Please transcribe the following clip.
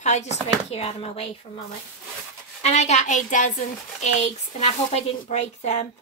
Probably just right here out of my way for a moment. And I got a dozen eggs, and I hope I didn't break them.